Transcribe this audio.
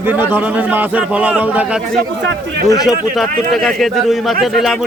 বিভিন্ন ধরনের মাছের ফলাফল দেখাচ্ছি। 275 টাকা কেজি রুই মাছের নিলাম।